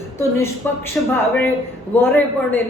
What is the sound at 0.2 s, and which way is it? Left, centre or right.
Speech, centre.